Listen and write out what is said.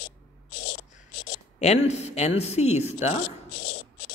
NC is the